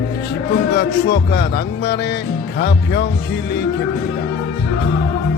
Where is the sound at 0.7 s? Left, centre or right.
Left.